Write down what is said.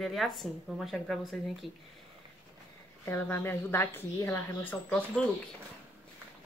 Ele é assim, vou mostrar aqui pra vocês aqui. Ela vai me ajudar aqui, ela vai mostrar o próximo look.